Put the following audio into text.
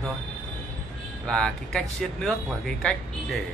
Thôi là cái cách siết nước và cái cách để.